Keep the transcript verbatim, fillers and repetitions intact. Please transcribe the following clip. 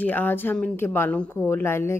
जी आज हम इनके बालों को लाइलैक।